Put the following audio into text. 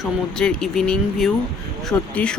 সমুদ্রের evening view সত্যি।